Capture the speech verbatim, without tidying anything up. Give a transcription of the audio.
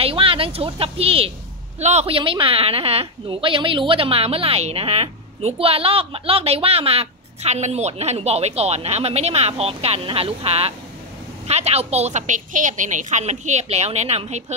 ไดว่าทั้งชุดครับพี่ ลอกเขายังไม่มานะคะ หนูก็ยังไม่รู้ว่าจะมาเมื่อไหร่นะคะ หนูกลัวลอกลอกไดว่ามาคันมันหมดนะคะ หนูบอกไว้ก่อนนะคะ มันไม่ได้มาพร้อมกันนะคะ ลูกค้า ถ้าจะเอาโปรสเปคเทพไหนๆคันมันเทพแล้วแนะนำให้เพิ่ม